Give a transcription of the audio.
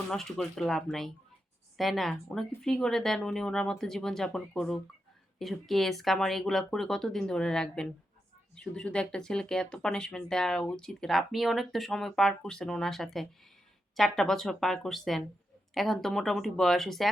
নষ্ট করে তো লাভ নাই, তাই না? ওনাকে ফ্রি করে দেন, উনি ওনার মতো জীবনযাপন করুক। এসব কেস কামার এগুলা করে কতদিন ধরে রাখবেন? শুধু, শুধু একটা ছেলেকে এত পানিশমেন্ট দেওয়া উচিত কিনা? আপনি অনেক তো সময় পার করছেন ওনার সাথে। ৪ টা বছর পার করছেন। এখন তো মোটামুটি বয়স হইছে।